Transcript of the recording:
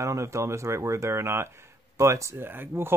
I don't know if dilemma is the right word there or not, but we'll call